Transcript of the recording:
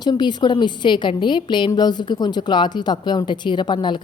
కొంచెం పీస్ కూడా మిస్ చేయకండి. ప్లెయిన్ బ్లౌజ్కి కొంచెం క్లాత్లు తక్కువే ఉంటాయి చీర పన్నాలు.